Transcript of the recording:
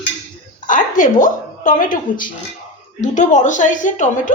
আর দেব tomato কুচি, দুটো বড় সাইজের টমেটো।